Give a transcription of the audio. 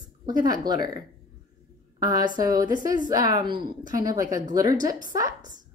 Look at that glitter. So this is kind of like a glitter dip set.